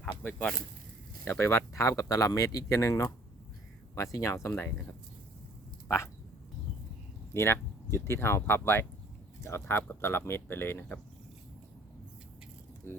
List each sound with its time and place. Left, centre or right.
0.2 s speech: left
1.3 s speech: left
7.3 s speech: left
12.9 s speech: left